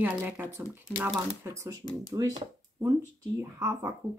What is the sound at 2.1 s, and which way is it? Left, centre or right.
Speech, right.